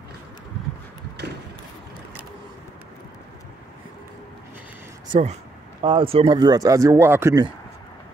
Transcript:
So, also my viewers, as you walk with me,